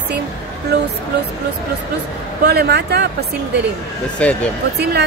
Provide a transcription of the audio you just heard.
עושים פלוס, פלוס, פלוס, פלוס, פלוס, פה למטה פסים גדלים. בסדר. רוצים.